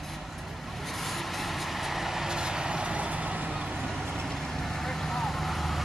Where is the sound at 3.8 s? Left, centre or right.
Centre.